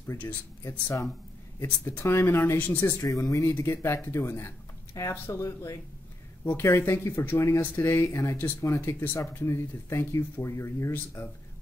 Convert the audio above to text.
Bridges. It's the time in our nation's history when we need to get back to doing that. Absolutely. Well, Carrie, thank you for joining us today, and I just want to take this opportunity to thank you for your years of